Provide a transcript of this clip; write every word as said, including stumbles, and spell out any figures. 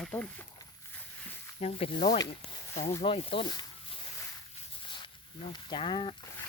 ต้น ยังเป็นร้อยสองร้อยต้น น้องจ้า